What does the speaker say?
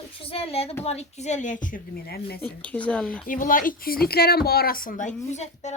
350 edi, bular 250'ye tushirdim yine hammasini. 250. Bular 200'likler ham bu arasında. 200 etib.